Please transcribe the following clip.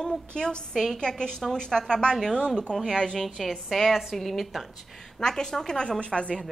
Como que eu sei que a questão está trabalhando com reagente em excesso e limitante? Na questão que nós vamos fazer do